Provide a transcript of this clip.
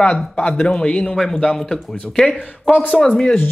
padrão aí, não vai mudar muita coisa, ok? Qual que são as minhas